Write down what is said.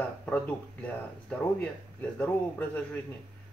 Продукт для здоровья, для здорового образа жизни.